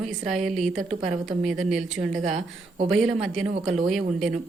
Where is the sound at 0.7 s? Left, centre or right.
Right.